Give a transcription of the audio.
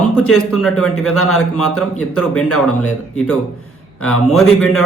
Trump చేస్తున్నటువంటి విధానాలకు మాత్రం ఇద్దరు బెండ్ అవ్వడం లేదు. ఇటు మోదీ బెండ్.